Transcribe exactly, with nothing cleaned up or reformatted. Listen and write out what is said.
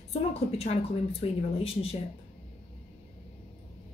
Someone could be trying to come in between your relationship.